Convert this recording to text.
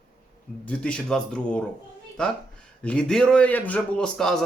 2022 року. Так? Лідирує, як вже було сказано,